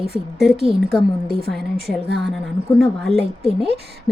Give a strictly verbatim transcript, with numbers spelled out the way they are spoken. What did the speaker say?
ఇద్దరికి ఇన్కమ్ ఉంది ఫైనాన్షియల్గా అని అనుకున్న వాళ్ళైతేనే.